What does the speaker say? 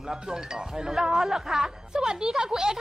รับช่วงต่อให้น้อง รอเหรอคะ สวัสดีค่ะครูเอ